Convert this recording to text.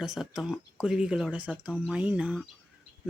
சத்தம், குருவிகளோட சத்தம், மைனா.